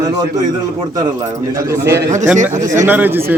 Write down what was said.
40 ಇದ್ರಲ್ಲಿ ಕೊಡ್ತಾರಲ್ಲ ಒಂದಿಷ್ಟು. NREG.